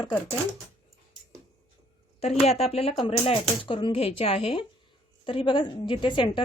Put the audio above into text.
करते. तर ही आता आपल्याला कमरेला अटॅच करून घ्यायची आहे. तर ही बघा, जिथे सेंटर.